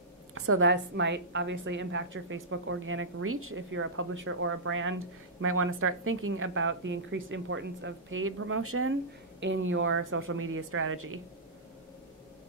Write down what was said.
So this might obviously impact your Facebook organic reach. If you're a publisher or a brand, you might want to start thinking about the increased importance of paid promotion in your social media strategy.